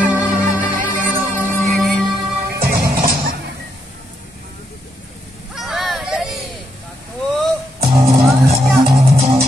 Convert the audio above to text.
Satu, dua, tiga.